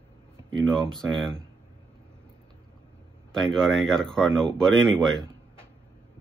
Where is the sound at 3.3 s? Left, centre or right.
Centre.